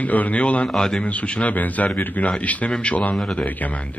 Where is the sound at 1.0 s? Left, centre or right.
Left.